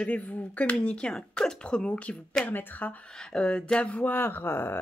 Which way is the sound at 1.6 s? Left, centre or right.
Left.